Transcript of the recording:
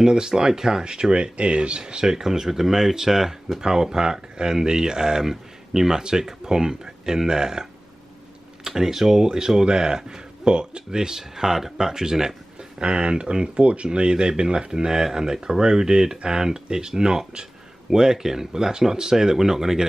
Another slight catch to it is, so it comes with the motor, the power pack and the pneumatic pump in there, and it's all there, but this had batteries in it, and unfortunately they've been left in there and they corroded and it's not working. But that's not to say that we're not going to get